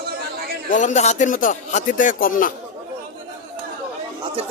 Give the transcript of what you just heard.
বললাম যে হাতির মতো, হাতির থেকে কম না, হাতির।